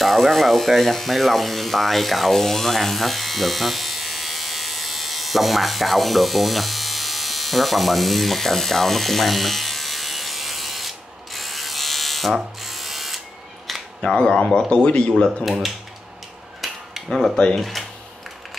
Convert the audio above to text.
Cạo rất là ok nha, mấy lông trên tay cạo nó ăn hết được hết, lông mặt cạo cũng được luôn nha, nó rất là mịn mà cạo nó cũng ăn nữa. Đó, nhỏ gọn bỏ túi đi du lịch thôi mọi người, rất là tiện.